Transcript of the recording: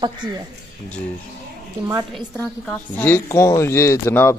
पक्की है जी। टमाटर इस तरह के काफी। ये कौन, ये जनाब?